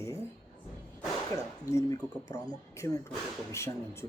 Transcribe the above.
ఇక్కడ నేను మీకు ఒక ప్రాముఖ్యమైనటువంటి ఒక విషయాన్ని నేను.